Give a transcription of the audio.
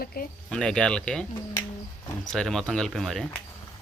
ఉన్నాయా గారెలకి? సరే, మొత్తం కలిపి మరి.